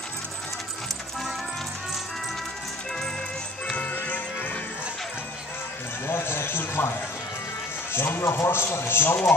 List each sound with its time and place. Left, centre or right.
4.0 s music: left
6.0 s a sound: left
7.9 s speech: left